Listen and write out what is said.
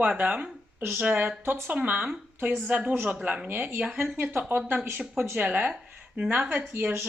Zakładam, że to, co mam, to jest za dużo dla mnie i ja chętnie to oddam i się podzielę, nawet jeżeli.